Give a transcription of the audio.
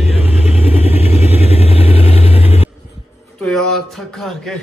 तो यार थक हार के।